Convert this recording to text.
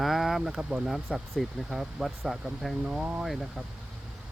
น้ำนะครับบ่อน้ำศักดิ์สิทธิ์นะครับ วัดสระกำแพงน้อยนะครับ